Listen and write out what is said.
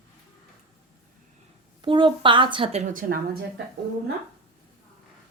পুরো 5 হাতের হচ্ছে নামাজি একটা ওড়না।